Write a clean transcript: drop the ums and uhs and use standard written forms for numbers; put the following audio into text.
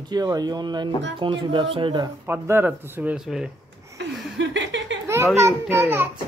जी भाई ऑनलाइन कौन सी वेबसाइट है? पद्दर है तो सवेरे सवेरे अभी उठे।